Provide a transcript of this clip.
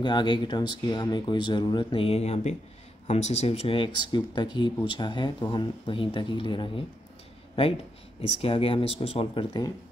आगे की टर्म्स की हमें कोई ज़रूरत नहीं है, यहाँ पे हमसे सिर्फ जो है एक्स क्यूब तक ही पूछा है तो हम वहीं तक ही ले रहे हैं, राइट। इसके आगे हम इसको सॉल्व करते हैं।